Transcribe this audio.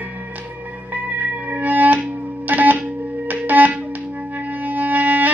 (no speech)